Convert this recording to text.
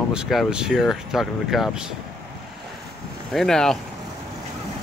Homeless guy was here talking to the cops. Hey now.